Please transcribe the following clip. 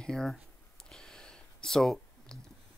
Here. So.